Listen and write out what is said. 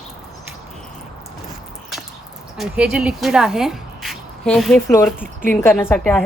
आणि हे जे लिक्विड आहे हे फ्लोअर क्लीन करण्यासाठी आहे.